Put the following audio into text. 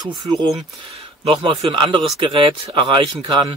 Zuführung nochmal für ein anderes Gerät erreichen kann.